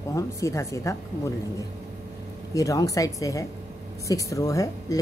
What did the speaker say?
को हम सीधा सीधा बुन लेंगे। ये रॉन्ग साइड से है, 6 रो है।